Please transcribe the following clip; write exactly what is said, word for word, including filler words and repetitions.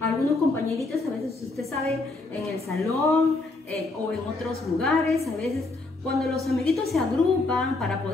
Algunos compañeritos, a veces usted sabe, en el salón eh, o en otros lugares, a veces cuando los amiguitos se agrupan para poder